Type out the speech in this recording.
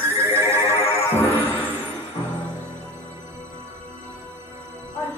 और।